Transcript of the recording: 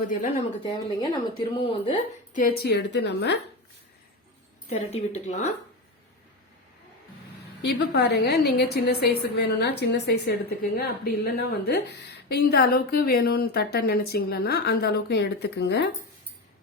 பகுதியெல்லாம் நமக்கு தேவையில்லைங்க. நம்ம திரும்பவும் வந்து தேய்ச்சி எடுத்து நம்ம திரட்டி விட்டுக்கலாம். இப்போ பாருங்க, நீங்க சின்ன சைஸுக்கு வேணும்னா சின்ன சைஸ் எடுத்துக்கோங்க. அப்படி இல்லைன்னா வந்து இந்த அளவுக்கு வேணும்னு தட்டை நினைச்சீங்களன்னா அந்த அளவுக்கும் எடுத்துக்கோங்க.